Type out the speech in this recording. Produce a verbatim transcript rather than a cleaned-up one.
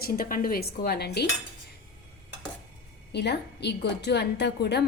చింతపండు వేసుకోవాలండి. ఇలా ఈ గొజ్జు అంతా కూడా.